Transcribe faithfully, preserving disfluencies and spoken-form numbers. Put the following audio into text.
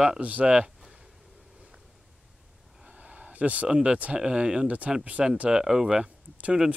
That was uh, just under ten, uh, under ten percent uh, over. two hundred.